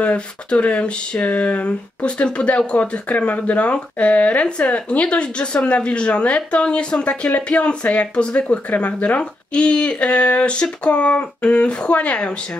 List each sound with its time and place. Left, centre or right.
0.0 s speech: left
9.2 s speech: left